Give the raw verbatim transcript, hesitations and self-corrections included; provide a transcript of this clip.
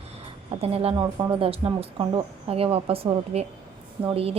ಅದನ್ನೆಲ್ಲ ನೋಡಿಕೊಂಡು ದರ್ಶನ ಮುಗಿಸ್ಕೊಂಡು ಹಾಗೆ ವಾಪಸ್ ಹೊರಟ್ವಿ. ನೋಡಿ, ಇದೇ.